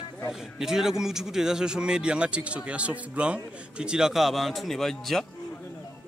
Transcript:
Ne tuyita ku mikutu eza social media nga TikTok eya Soft Ground, tuyitirako abantu ne bajja.